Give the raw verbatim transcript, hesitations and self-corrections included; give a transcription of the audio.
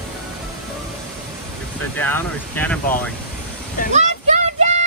Upside down or he's cannonballing? Let's go, Dad!